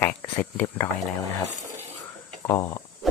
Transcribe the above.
แกะเสร็จเรียบร้อยแล้วนะครับ ก็